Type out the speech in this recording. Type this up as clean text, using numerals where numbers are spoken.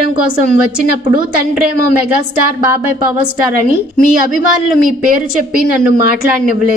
కోసం వచ్చినప్పుడు తండ్రేమో మెగాస్టార్, బాబాయ్ పవర్ స్టార్ అని మీ అభిమానులు మీ పేరు చెప్పి నన్ను మాట్లాడనివ్వలేదు.